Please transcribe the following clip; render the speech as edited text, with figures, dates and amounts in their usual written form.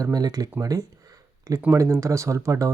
ಮೇಲೆ ಕ್ಲಿಕ್ ಮಾಡಿ. ಕ್ಲಿಕ್ ಮಾಡಿದ ನಂತರ ಸ್ವಲ್ಪ ಡೌನ್.